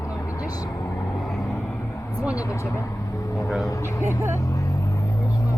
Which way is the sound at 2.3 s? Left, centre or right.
Left.